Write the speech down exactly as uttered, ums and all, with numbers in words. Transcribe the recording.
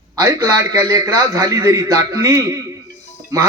ऐक लाडक्या लेकरा, झाली जरी दाटणी.